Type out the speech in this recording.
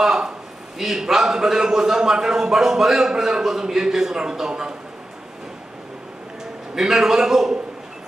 ఈ ప్రాంత ప్రజల కోసం, అట్టడుగు బడుగు బలైన ప్రజల కోసం ఏం చేస్తున్నా అడుగుతా ఉన్నాను. నిన్నటి వరకు